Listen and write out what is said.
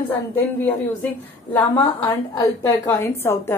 And then we are using llama and alpaca in South.